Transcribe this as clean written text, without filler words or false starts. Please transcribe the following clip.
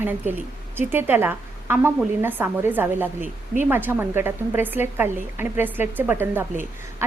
गेली, जिथे त्याला आम्हा मुलींना सामोरे जावे लागले. मी माझ्या मनगटातून ब्रेसलेट काढले आणि ब्रेसलेटचे बटन दाबले.